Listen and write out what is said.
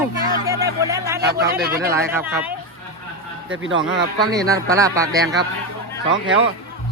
โอเคได้บุญแล้ว ครับครับได้บุญหลายๆครับครับ ได้พี่น้องครับฟังนี่นั่นปลาร้าปากแดงครับสองแถว